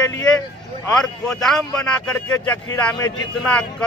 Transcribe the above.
लिए और गोदाम बना करके जखीरा में जितना